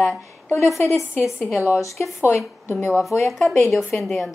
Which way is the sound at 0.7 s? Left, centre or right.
Left.